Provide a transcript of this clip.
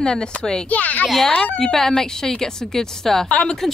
Then this week? Yeah. Yeah? You better make sure you get some good stuff. I'm a